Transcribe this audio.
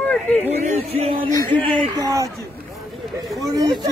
Corintiano de verdade. Corintiano.